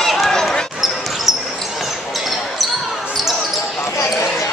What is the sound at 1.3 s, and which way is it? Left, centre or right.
Basketball bounce, centre.